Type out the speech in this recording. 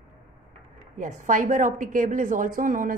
Yes, fiber optic cable is also known as